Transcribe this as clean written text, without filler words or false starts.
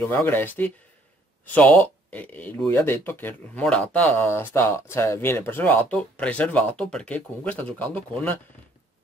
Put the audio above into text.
Romeo Agresti, so, e lui ha detto che Morata viene preservato perché comunque sta giocando con